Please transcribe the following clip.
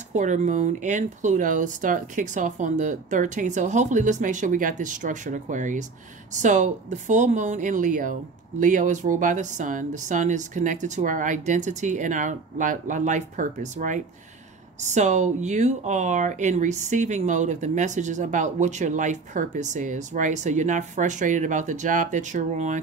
Quarter moon in Pluto kicks off on the 13th. So hopefully let's make sure we got this structured, Aquarius. So the full moon in Leo. Leo is ruled by the sun. The sun is connected to our identity and our life purpose, right? So you are in receiving mode of the messages about what your life purpose is, right? So you're not frustrated about the job that you're on.